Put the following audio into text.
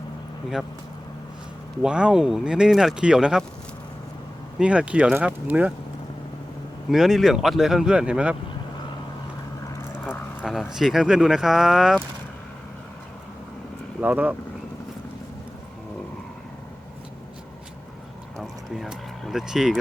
นี่ครับ ว้าวนี่ขนาดเขียวนะครับ นี่ขนาดเขียวนะครับ เนื้อนี่เหลืองออดเลยครับเพื่อนๆเห็นไหมครับ ครับเอาล่ะฉีกให้เพื่อนดูนะครับ เราต้อง เอานี่ครับมันจะฉีก